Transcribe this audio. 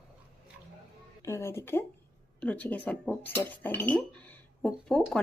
ಈಗ ಇದಕ್ಕೆ ರುಚಿಗೆ ಸ್ವಲ್ಪ ಉಪ್ಪು ಸೇರಿಸ್ತಾ ಇದ್ದೀನಿ. ಉಪ್ಪು.